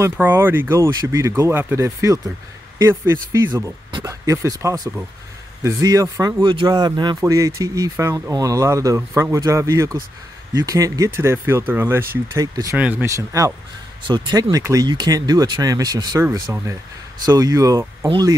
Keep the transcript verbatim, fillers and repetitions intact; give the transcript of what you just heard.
One priority goal should be to go after that filter if it's feasible, if it's possible. The Z F front wheel drive nine forty-eight T E found on a lot of the front wheel drive vehicles, you can't get to that filter unless you take the transmission out. So technically you can't do a transmission service on that. So your only